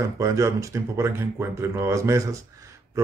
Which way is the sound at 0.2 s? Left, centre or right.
Centre.